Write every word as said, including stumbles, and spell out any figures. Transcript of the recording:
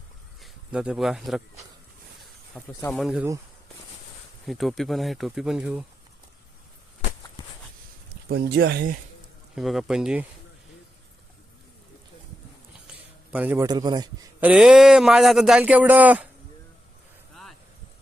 जाते बघा जरा आपलं सामान घेऊ. ही टोपी पण आहे, टोपी पण घेऊ. पणजी आहे, हे बघा पणजी, पाण्याची बॉटल पण आहे. अरे, माझ्या हातात जाईल केवढं.